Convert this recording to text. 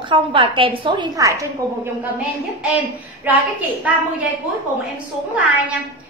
Và kèm số điện thoại trên cùng một dòng comment giúp em. Rồi các chị 30 giây cuối cùng em xuống like nha.